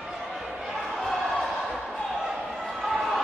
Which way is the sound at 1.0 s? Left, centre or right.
Centre.